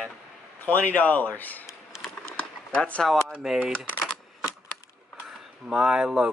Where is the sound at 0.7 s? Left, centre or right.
Left.